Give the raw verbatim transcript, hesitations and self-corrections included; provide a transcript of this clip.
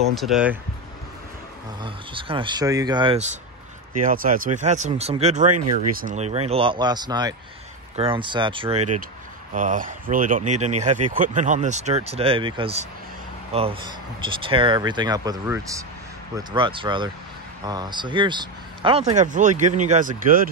Today, uh, just kind of show you guys the outside. So we've had some some good rain here recently. Rained a lot last night. Ground saturated. Uh, really don't need any heavy equipment on this dirt today because of just tear everything up with roots, with ruts rather. Uh, so here's, I don't think I've really given you guys a good